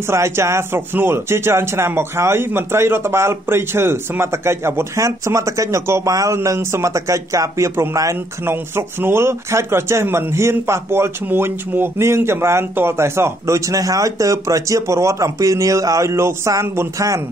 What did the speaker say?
ស្រែចារស្រុកស្នួល។ ជាច្រើនឆ្នាំមកហើយ មន្ត្រីរដ្ឋបាលព្រៃឈើ សមត្ថកិច្ចអាវុធហត្ថ សមត្ថកិច្ចនគរបាល និងសមត្ថកិច្ចការពារព្រំដែនក្នុងស្រុកស្នួល ខេត្តក្រចេះ មិនហ៊ានប៉ះពាល់ឈ្មួញឈ្មោះនាងចម្រើនទាល់តែសោះ។ ដូច្នេះហើយទើបប្រជាពលរដ្ឋអំពាវនាវឲ្យលោកសានប៊ុនឋាន